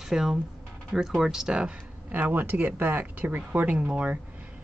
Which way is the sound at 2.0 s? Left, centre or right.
Right.